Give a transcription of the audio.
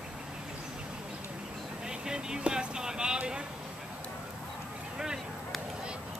Hey, came to you last time, Bobby. Ready?